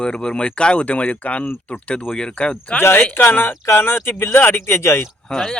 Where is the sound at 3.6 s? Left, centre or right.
Left.